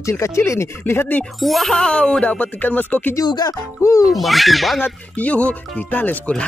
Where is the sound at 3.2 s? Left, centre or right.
Left.